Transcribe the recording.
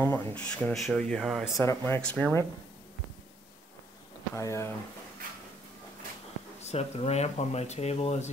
I'm just going to show you how I set up my experiment. I set up the ramp on my table, as